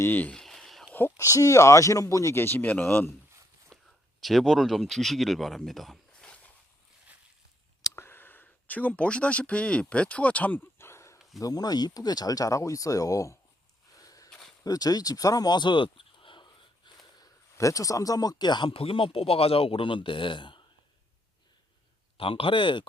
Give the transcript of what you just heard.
혹시 아시는 분이 계시면은 제보를 좀 주시기를 바랍니다. 지금 보시다시피 배추가 참 너무나 이쁘게 잘 자라고 있어요. 그래서 저희 집사람 와서 배추 쌈 싸먹게 한 포기만 뽑아가자고 그러는데 단칼에.